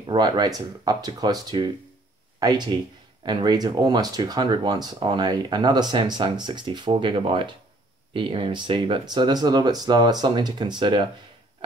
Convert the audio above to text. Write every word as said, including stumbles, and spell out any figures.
Write rates of up to close to eighty and reads of almost two hundred once on a another Samsung sixty-four gigabyte E M M C. But so this is a little bit slower, something to consider.